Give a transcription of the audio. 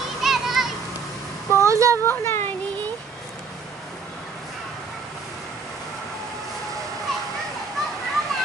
Bố ra võ đài đi.